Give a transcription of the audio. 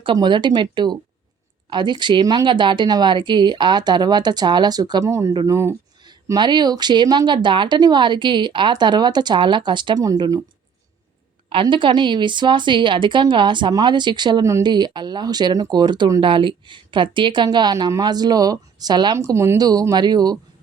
మొదటి మెట్టు. అది క్షేమంగా దాటిన వారికి ఆ తర్వాత చాలా సుఖము ఉండును, మరియు క్షేమంగా దాటని వారికి ఆ తర్వాత చాలా కష్టం ఉండును. అందుకని విశ్వాసి అధికంగా సమాధి శిక్షల నుండి అల్లాహు శరణు కోరుతూ ఉండాలి. ప్రత్యేకంగా నమాజ్లో సలాంకు ముందు మరియు.